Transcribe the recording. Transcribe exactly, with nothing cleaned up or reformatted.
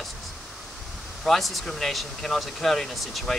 Price discrimination cannot occur in a situation.